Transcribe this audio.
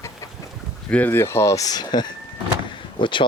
Verdiği has. O.